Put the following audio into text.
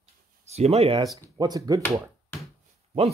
So you might ask, what's it good for? One